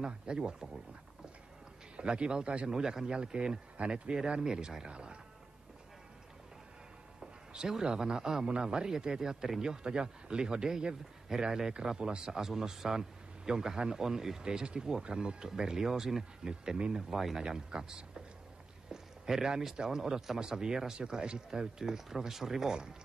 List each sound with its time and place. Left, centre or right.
0.0 s speech: right
2.0 s speech: right
4.1 s speech: centre
7.5 s a man's voice: centre